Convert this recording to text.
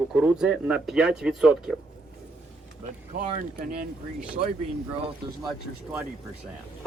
Кукурудзи на 5%. But corn can increase soybean growth as much as 20%.